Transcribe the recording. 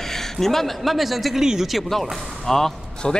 你慢慢慢慢伸，这个力你就借不到了。啊，手在。